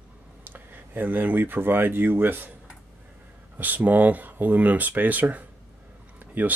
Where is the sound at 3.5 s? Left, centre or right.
Right.